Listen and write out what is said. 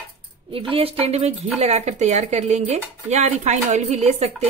Idli stand में घी लगाकर तैयार कर लेंगे या रिफाइन ऑयल भी ले सकते।